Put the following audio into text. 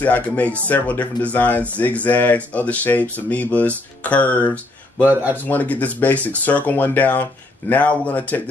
I can make several different designs, zigzags, other shapes, amoebas, curves, but I just want to get this basic circle one down. Now we're going to take